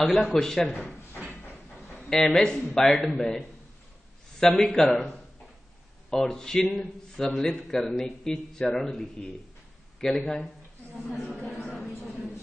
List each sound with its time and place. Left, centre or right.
0.0 s a man's voice: centre
1.2 s a sound: left
2.0 s a man's voice: centre
6.0 s a man's voice: centre